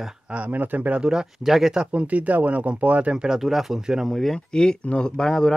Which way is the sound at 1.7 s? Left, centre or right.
Right.